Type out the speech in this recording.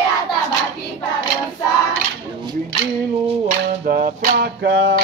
Atabaque pra dançar. Eu vim de Luanda pra cá.